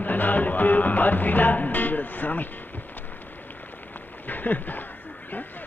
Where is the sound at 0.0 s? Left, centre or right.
Left.